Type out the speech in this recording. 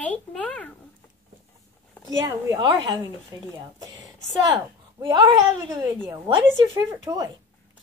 Right now. Yeah, we are having a video. So, we are having a video. What is your favorite toy?